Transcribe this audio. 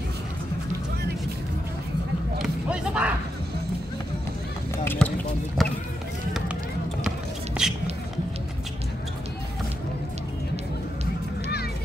Uy, isa pa! Dami rebound dito.